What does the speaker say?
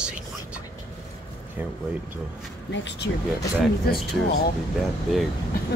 Secret. Can't wait until next year. We get back It's gonna be this next year. It's tall. gonna be that big.